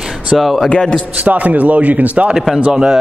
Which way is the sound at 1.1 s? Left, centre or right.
Right.